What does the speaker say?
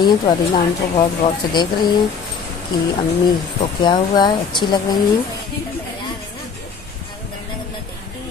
तो अलीना उनको बहुत गौर से देख रही हैं कि अम्मी को क्या हुआ है, अच्छी लग रही हैं।